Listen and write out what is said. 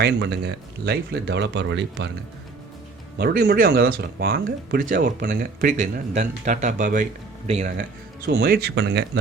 பண்ணுங்கள், லைஃப்பில் டெவலப் ஆகிற வழி பாருங்கள். மறுபடியும் மறுபடியும் அவங்க தான் சொல்கிறாங்க, வாங்க பிடிச்சா ஒர்க் பண்ணுங்கள், பிடிக்கலைன்னா டன் டாட்டா பாபாய் அப்படிங்கிறாங்க. ஸோ முயற்சி பண்ணுங்கள்.